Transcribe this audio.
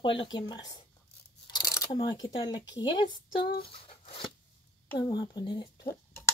Bueno, ¿qué más? Vamos a quitarle aquí esto. Vamos a poner esto.